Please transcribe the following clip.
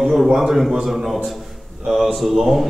You're wondering whether or not the loan